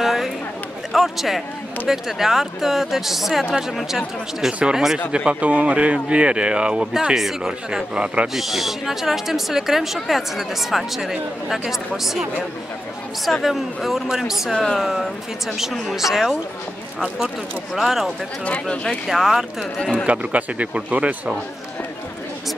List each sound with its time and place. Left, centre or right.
0.0 s a sound: centre
0.9 s a man's voice: centre
4.5 s a woman's voice: centre
5.4 s speech: right
7.2 s a woman's voice: centre
8.4 s speech: centre
14.5 s speech: centre
14.8 s speech: centre
17.7 s speech: centre
18.4 s speech: left
19.0 s speech: centre
19.8 s speech: centre
20.1 s speech: right